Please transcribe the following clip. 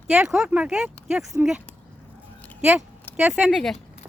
Gel korkma gel. Gel kızım gel. Gel. Gel sen de gel.